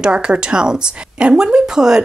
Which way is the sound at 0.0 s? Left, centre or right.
Centre.